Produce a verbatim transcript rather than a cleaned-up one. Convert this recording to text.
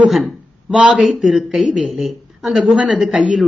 குகன் வாகை திருக்கை வேலே. அந்த குகனது கையில்.